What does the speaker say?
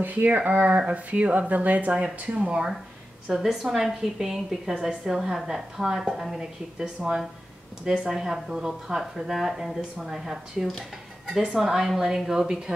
Here are a few of the lids. I have two more. So this one I'm keeping because I still have that pot. I'm going to keep this one. This I have the little pot for that, and this one I have two. This one I am letting go because